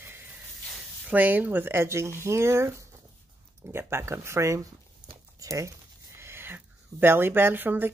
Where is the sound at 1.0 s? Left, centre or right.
Right.